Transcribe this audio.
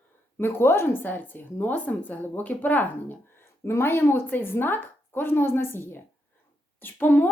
Ми кожен в серці носимо це глибоке прагнення. Ми маємо цей знак, кожного з нас є. Тож.